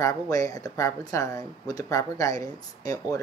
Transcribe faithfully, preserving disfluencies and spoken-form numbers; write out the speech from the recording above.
Proper way at the proper time with the proper guidance in order.